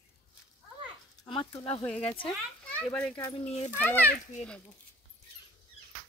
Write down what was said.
আমার তোলা হয়ে গেছে, এবার এটা আমি নিয়ে ভালোভাবে ধুয়ে নেব।